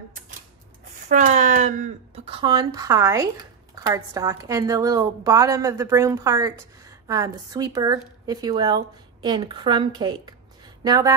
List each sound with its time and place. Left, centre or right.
1.0 s a woman's voice: right